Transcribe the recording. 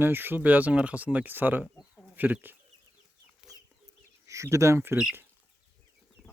Şu beyazın arkasındaki sarı firik. Şu giden firik.